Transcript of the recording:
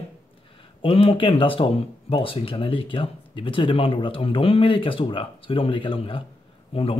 Om och endast om basvinklarna är lika. Det betyder med andra ord att om de är lika stora så är de lika långa. Och om de